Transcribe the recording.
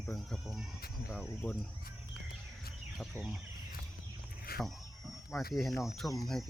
เบิ่งครับผมบ่าวอุบล ครับผม มาพี่ให้น้องชมให้